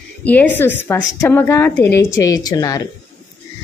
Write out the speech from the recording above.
యేసు స్పష్టముగా తెలియచేయుచున్నారు.